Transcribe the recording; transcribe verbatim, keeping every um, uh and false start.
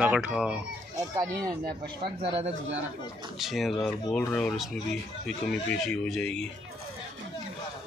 छः हज़ार बोल रहे हैं और इसमें भी कोई कमी पेशी हो जाएगी।